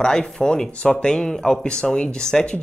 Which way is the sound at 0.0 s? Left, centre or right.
Left.